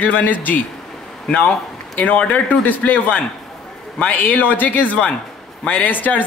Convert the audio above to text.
One is G. Now in order to display 1, my A logic is 1, my rest are